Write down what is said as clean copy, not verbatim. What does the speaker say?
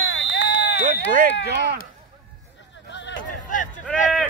Good break, John.